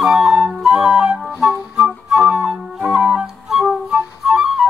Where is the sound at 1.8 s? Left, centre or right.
Centre.